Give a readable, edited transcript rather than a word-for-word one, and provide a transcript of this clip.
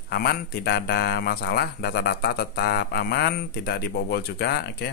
Aman, tidak ada masalah, data-data tetap aman, tidak dibobol juga. Oke,